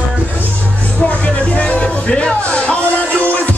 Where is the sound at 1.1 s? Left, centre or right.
Left.